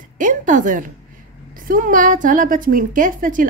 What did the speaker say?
انتظر. ثم طلبت من كافة.